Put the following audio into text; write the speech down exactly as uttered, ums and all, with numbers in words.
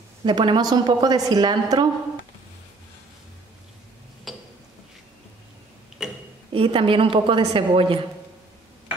Le ponemos un poco de cilantro y también un poco de cebolla.